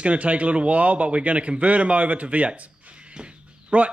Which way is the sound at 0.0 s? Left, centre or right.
Right.